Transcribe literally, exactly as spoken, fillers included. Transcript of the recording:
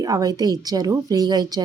అవైతే ఇచ్చారు, ఫ్రీగా ఇచ్చారు.